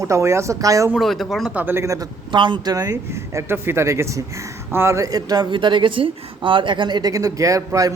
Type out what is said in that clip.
মোটা হয়ে আছে, কায়াও মোটা হইতে পারো না, তাদের কিন্তু একটা টান টেনারি একটা ফিতা রেখেছি। আর এটা ফিতা রেখেছি। আর এখানে এটা কিন্তু গ্যার প্রায়।